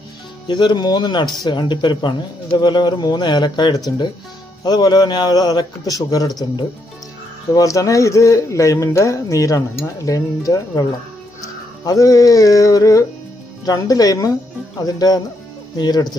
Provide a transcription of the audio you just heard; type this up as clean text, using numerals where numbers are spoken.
ഇതൊരു 3 നട്ട്സ് അണ്ടിപ്പരിപ്പാണ്. ഇതേപോലെ ഒരു 3 ഏലക്കായ എടുത്തിട്ടുണ്ട്. അതുപോലെ തന്നെ ഒരു അരക്കപ്പ് ഷുഗർ എടുത്തിട്ടുണ്ട്. അതുപോലെ തന്നെ ഇത് ലൈമിന്റെ നീരാണ്, ലൈമിന്റെ വെള്ളം. അത് ഒരു 2 ലൈമ് അതിന്റെ നീരെടുത്തിട്ടുണ്ട്.